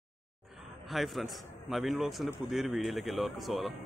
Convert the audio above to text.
Hi friends, Naveen വ്ളോഗ്സിന്റെ പുതിയൊരു വീഡിയോയിലേക്ക് എല്ലാവർക്കും സ്വാഗതം.